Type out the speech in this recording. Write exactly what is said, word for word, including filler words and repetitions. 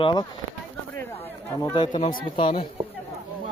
Ранок. Добрий ранок. А ну дайте нам сметани.